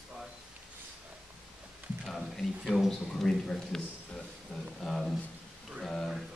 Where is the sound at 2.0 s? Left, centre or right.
Centre.